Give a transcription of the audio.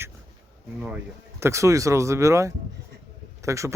Ну, а я. Так сою сразу забирай. Так що.